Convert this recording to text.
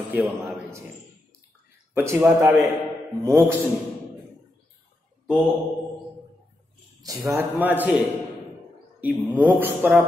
કહેવામાં આવે છે. પછી વાત આવે મોક્ષની, તો જીવાત્મા છે એ મોક્ષ પ્રાપ્ત.